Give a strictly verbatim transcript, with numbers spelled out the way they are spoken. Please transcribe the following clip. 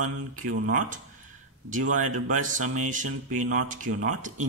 Q naught divided by summation P naught Q naught.